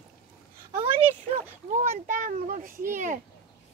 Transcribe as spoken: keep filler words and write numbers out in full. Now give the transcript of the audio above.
А вон еще, вон там вообще.